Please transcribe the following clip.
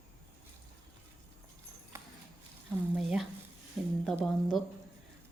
అమ్మయ్య, ఎంత బాగుందో.